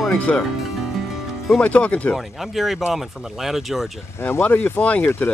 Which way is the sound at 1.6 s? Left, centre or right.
Left.